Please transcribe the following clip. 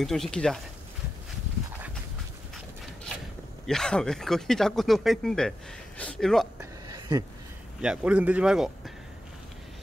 좀 시키자. 야, 왜 거기 자꾸 누워있는데? 일로와. 야, 꼬리 흔들지 말고.